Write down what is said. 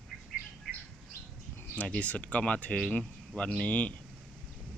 ในที่สุดก็มาถึงวันนี้